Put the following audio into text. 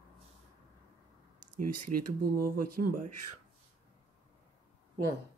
E o escrito Bulova aqui embaixo. Bom,